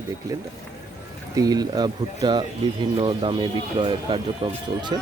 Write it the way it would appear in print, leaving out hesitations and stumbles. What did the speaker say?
দেখলেন তিল, ভুট্টা বিভিন্ন দামে বিক্রয়ের কার্যক্রম চলছে।